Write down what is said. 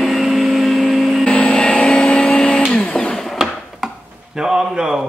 Now, I'm no